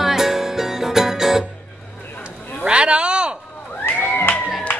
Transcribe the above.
Right on!